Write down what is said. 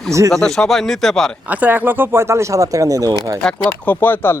যাতে সবাই নিতে পারে। আচ্ছা, 1,45,000 টাকা নিয়ে নেবো ভাই। 1,45।